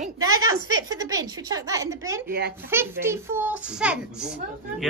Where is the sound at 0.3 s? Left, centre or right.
Right.